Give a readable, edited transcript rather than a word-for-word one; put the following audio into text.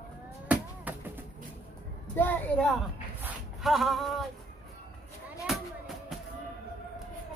دائرة. هاي.